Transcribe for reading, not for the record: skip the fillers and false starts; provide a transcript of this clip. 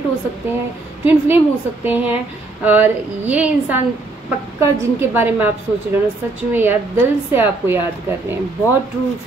हो सकते हैं, ट्विन फ्लेम हो सकते हैं। और ये इंसान पक्का जिनके बारे में आप सोच रहे हो ना, सच में यार दिल से आपको याद कर रहे हैं, बहुत ट्रू।